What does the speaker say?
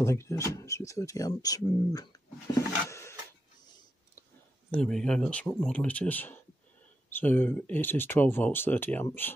I think it is. Is it 30 amps? Ooh. There we go, that's what model it is. So it is 12 volts, 30 amps.